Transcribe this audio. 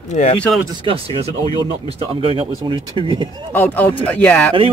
Yeah. You said I was disgusting. I said, oh, you're not Mr. I'm going out with someone who's 2 years. Yeah. And he